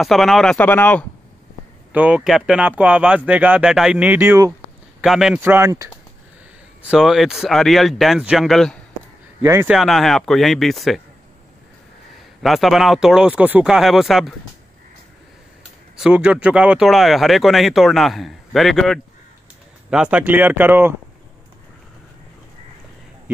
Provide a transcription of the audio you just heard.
रास्ता बनाओ, रास्ता बनाओ। तो कैप्टन आपको आवाज देगा that I need you, come in front. So it's a real dense jungle. यहीं से आना है आपको, यहीं बीच से। रास्ता बनाओ, तोड़ो उसको, सूखा है वो सब, सूख जो चुका वो तोड़ा है, हरे को नहीं तोड़ना है। वेरी गुड, रास्ता क्लियर करो।